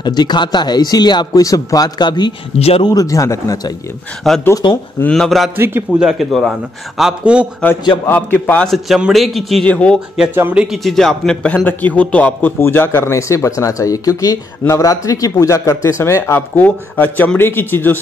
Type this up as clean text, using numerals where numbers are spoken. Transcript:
दिखाता है, इसीलिए आपको इस बात का भी जरूर ध्यान रखना चाहिए। दोस्तों, नवरात्रि की पूजा के दौरान आपको जब आपके पास चमड़े की चीजें हो या चमड़े की चीजें आपने पहन रखी हो तो आपको पूजा करने से बचना चाहिए, क्योंकि नवरात्रि की पूजा करते समय आपको चमड़े की चीजों।